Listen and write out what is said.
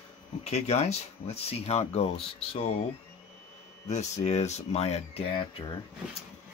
Okay guys, let's see how it goes. So this is my adapter.